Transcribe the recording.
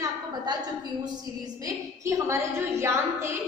आपको बता चुकी हूँ उस सीरीज में कि हमारे जो यान थे।